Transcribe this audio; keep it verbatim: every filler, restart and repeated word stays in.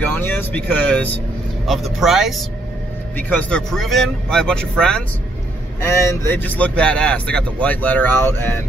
Patagonias because of the price, because they're proven by a bunch of friends, and they just look badass. They got the white letter out, and